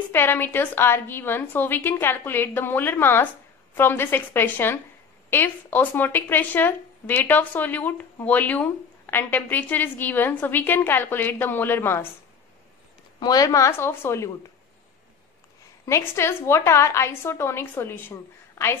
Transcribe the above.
Parameters are given, so we can calculate the molar mass from this expression. If osmotic pressure, weight of solute, volume and temperature is given, so we can calculate the molar mass of solute. Next is, what are isotonic solution?